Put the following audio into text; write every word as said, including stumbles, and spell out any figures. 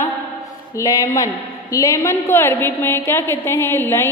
Lemon, lemon को अरबी में क्या कहते हैं?